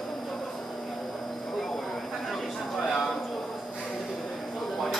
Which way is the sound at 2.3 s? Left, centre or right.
Centre.